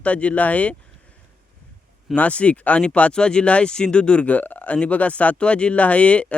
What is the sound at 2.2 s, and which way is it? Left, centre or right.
Speech, left.